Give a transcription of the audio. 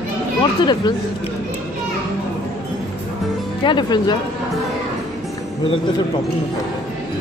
What's the difference? क्या difference है? मुझे लगता है सिर्फ टॉपिंग में फर्क है।